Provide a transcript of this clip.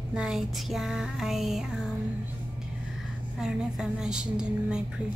Night. Yeah, I don't know if I mentioned in my previous.